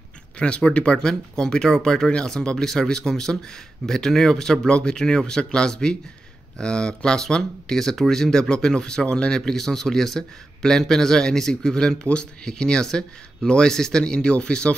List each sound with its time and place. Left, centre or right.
0.4 s a man's voice: left